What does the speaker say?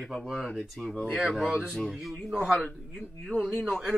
K-pop 100, Teen Vogue. Yeah, bro. This you know how to you don't need no.